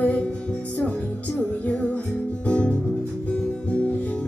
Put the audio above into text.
To me, to you.